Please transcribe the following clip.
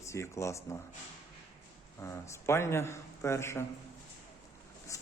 Ці класна спальня перша.